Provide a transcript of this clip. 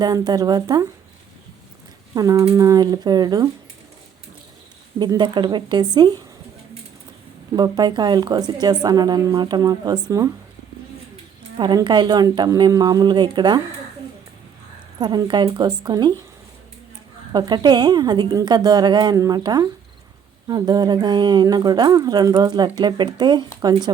దాని తర్వాత మా నాన్న వెళ్ళిపోయాడు. బిందె అక్కడ పెట్టేసి బొప్పాయి కాయలు కోసి ఇచ్చేస్తాడు అనమాట మా కోసము. పరంకాయలు అంటాం మేము మామూలుగా ఇక్కడ. పరంకాయలు కోసుకొని ఒకటే, అది ఇంకా దోరగాయ అనమాట. ఆ దోరగాయ అయినా కూడా 2 రోజులు అట్లే పెడితే కొంచెం.